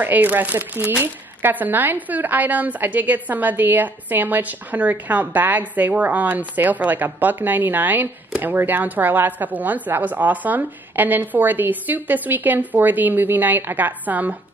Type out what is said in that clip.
A recipe. Got some 9 food items. I did get some of the sandwich 100 count bags. They were on sale for like $1.99, and we're down to our last couple ones, so that was awesome. And then for the soup this weekend for the movie night, I got some